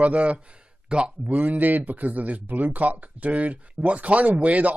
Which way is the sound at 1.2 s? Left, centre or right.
Right.